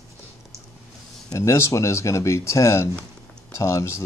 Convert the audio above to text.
And this one is going to be 10 times the